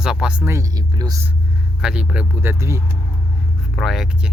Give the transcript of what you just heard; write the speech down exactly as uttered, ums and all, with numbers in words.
Запасний, і плюс калібри буде дві в проєкті.